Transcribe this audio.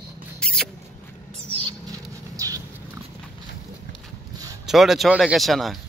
چھوڑ، چھوڑ، کشا نہ۔